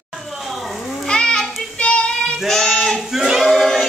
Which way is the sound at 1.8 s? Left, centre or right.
Centre.